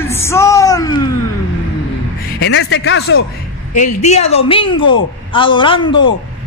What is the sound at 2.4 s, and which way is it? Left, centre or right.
Speech, left.